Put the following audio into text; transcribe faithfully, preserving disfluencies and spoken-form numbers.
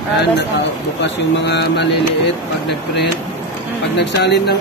Yan, nakabukas yung mga maliliit pag nag-print. Pag nagsalin ng